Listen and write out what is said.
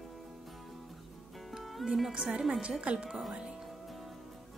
దీన్ని ఒకసారి మంచిగా కలుపుకోవాలి.